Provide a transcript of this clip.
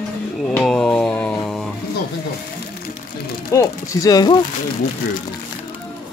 우와. 생선, 생선. 어, 진짜요? 못 구해야지.